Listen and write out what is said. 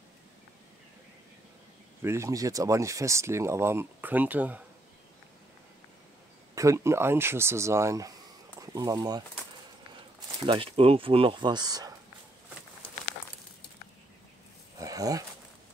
Will ich mich jetzt aber nicht festlegen, aber könnten Einschüsse sein. Gucken wir mal. Vielleicht irgendwo noch was. Aha.